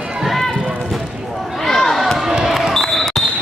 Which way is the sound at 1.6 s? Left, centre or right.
Centre.